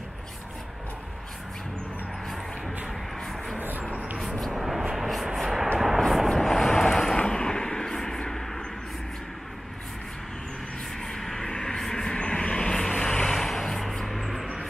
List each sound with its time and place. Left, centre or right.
2.2 s a sound: centre
2.9 s music: centre
3.9 s music: right
4.6 s vehicle: centre
11.0 s vehicle: centre